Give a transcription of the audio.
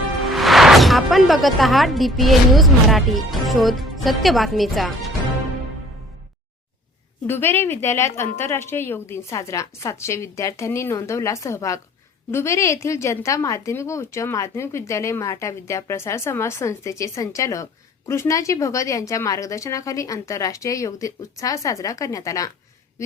आपण बघत आहात DPA news Marathi, शोध सत्य बातमीचा. डुबेरे विद्यालयात आंतरराष्ट्रीय योग दिन साजरा, 700 विद्यार्थ्यांनी नोंदवला सहभाग. डुबेरे येथील जनता माध्यमिक व उच्च माध्यमिक विद्यालय मराठा विद्या प्रसार समाज संस्थेचे संचालक कृष्णाजी भगत यांच्या मार्गदर्शनाखाली आंतरराष्ट्रीय योग दिन उत्साहात साजरा करण्यात आला.